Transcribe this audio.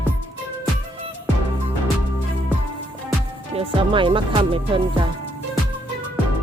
เดี๋ยวสมัยมาค้ำให้เพิ่นจ้ะ